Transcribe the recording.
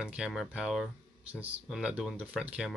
Camera power, since I'm not doing the front camera.